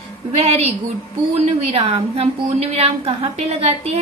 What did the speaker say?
Very good, पूर्ण विराम। हम पूर्ण विराम कहाँ पे लगाते हैं?